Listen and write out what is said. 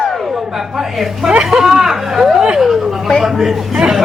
จบแบบพระเอกมากๆ เป๊ะ